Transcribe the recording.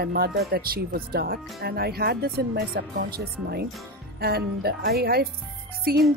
Mother that she was dark, and I had this in my subconscious mind, and I've seen.